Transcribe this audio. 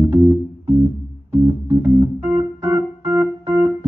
(no speech)